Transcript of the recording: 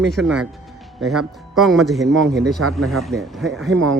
ไม่ชนหนักนะครับ กล้องมันจะเห็นมองเห็นได้ชัดนะครับเนี่ยให้มอง